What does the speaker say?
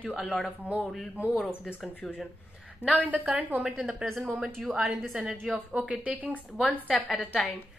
You a lot of more of this confusion. Now in the current moment, in the present moment, you are in this energy of, okay, taking one step at a time.